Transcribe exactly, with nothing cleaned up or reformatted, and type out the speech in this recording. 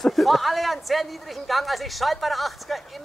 Fahr alle einen sehr niedrigen Gang, also ich schalte bei der achtziger immer.